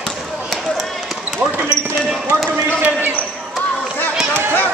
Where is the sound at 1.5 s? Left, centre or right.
Right.